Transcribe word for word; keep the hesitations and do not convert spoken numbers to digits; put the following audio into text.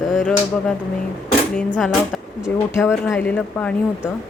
तर बघा तुम्ही, क्लीन झाला होता. जे ओठ्यावर राहिलेलं पाणी होतं.